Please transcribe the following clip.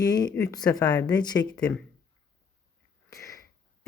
3 seferde çektim.